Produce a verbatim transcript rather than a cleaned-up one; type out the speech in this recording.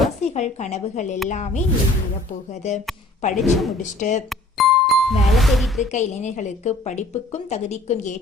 ஆசைகள், கனவுகள் எல்லாமே நிறைவேற போகுது. படித்து முடிச்சுட்டு வேலை தேடிட்டு இருக்க இளைஞர்களுக்கு படிப்புக்கும் தகுதிக்கும்.